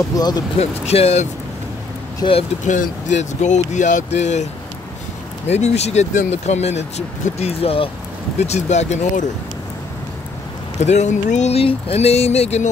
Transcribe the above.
Couple of other pimps, Kev the pimp, there's Goldie out there. Maybe we should get them to come in and put these bitches back in order. Cause they're unruly and they ain't making no